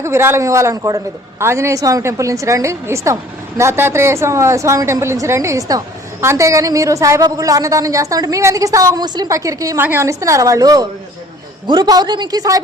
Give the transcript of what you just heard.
విరాళం ఇవ్వాలనుకోవడం లేదు. ఆంజనేయ స్వామి టెంపుల్ నుంచి రండి, ఇస్తాం. దత్తాత్రేయ స్వామి టెంపుల్ నుంచి రండి, ఇస్తాం. అంతేగాని మీరు సాయిబాబా గుళ్ళో అన్నదానం చేస్తామంటే మేము ఎందుకు ఇస్తాం ఒక ముస్లిం పకీర్కి? మాకేమైనా ఇస్తున్నారా వాళ్ళు? గురు పౌర్ణమికి సాయిబాబా.